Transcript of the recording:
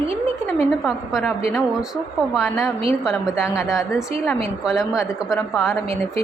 இன்றைக்கி நம்ம என்ன பார்க்க போகிறோம் அப்படின்னா, ஒரு சூப்பரான மீன் குழம்பு தாங்க. அதாவது சீலா மீன் குழம்பு, அதுக்கப்புறம் பாறை மீன்.